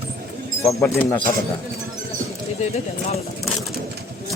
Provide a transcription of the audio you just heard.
একবার দিন না সাদাটা। এটা দেন লালটা।